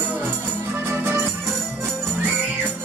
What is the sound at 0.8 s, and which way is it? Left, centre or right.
Music, right.